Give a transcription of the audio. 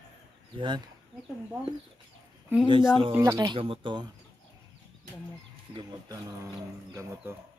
Yan. May tumbong. Guys, so, laki. Gamot to. Gamot. Gamot, ano, gamot to.